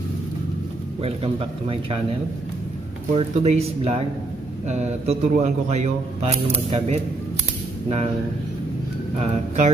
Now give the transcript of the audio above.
Welcome back to my channel. For today's vlog, tuturuan ko kayo paano magkabit ng car.